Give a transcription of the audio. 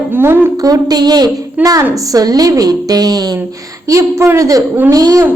முன்கூட்டியே நான் சொல்லிவிட்டேன். இப்பொழுது உனியும்.